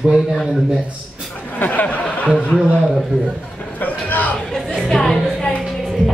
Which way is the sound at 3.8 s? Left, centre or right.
Left.